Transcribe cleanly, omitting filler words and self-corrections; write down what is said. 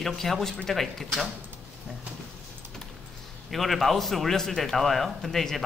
이렇게 하고 싶을 때가 있겠죠. 네. 이거를 마우스를 올렸을 때 나와요. 근데 이제.